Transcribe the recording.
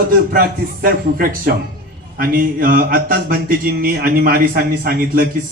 To practice self-reflection. आणि आत्ताच भंतेजींनी आणि मारिसांनी सांगितलं की.